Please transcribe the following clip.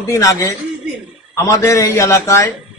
দিন আগে আমাদের এই এলাকায়।